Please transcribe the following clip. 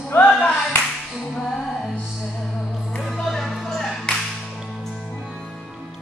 Go, guys! To myself.